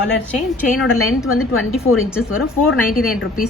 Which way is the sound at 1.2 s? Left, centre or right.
Left.